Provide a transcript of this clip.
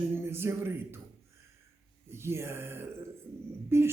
З івриту є більш.